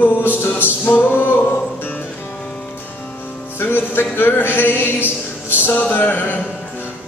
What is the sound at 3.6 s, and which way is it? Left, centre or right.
Music, left.